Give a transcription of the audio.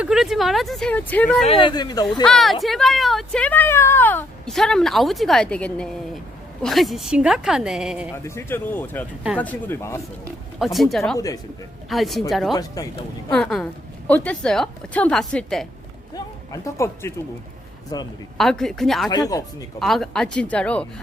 그러지 말아주세요, 제발요. 사인해드립니다. 오세요. 아, 제발요, 제발요. 이 사람은 아우지 가야 되겠네. 와, 진짜 심각하네. 아, 근데 실제로 제가 좀 북한 친구들이 많았어요. 어, 진짜로? 캄보디아 있을 때. 아, 진짜로? 거기 북한 식당이 있다 보니까 응. 어땠어요? 처음 봤을 때. 그냥 안타깝지 조금 그 사람들이. 아, 그냥 자유가 없으니까. 아, 진짜로?